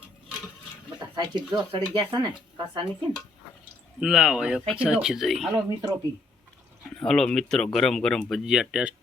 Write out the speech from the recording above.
બધા સાચી જો સડી ગયા છે ને, કાસા નથી ને. લાવો એક સાચી દો. સાચી જઈ. હાલો મિત્રો પી. હાલો મિત્રો, ગરમ ગરમ ભજીયા ટેસ્ટ.